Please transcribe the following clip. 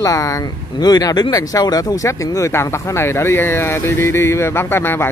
Là người nào đứng đằng sau để thu xếp những người tàn tật thế này để đi bán tay ma vậy?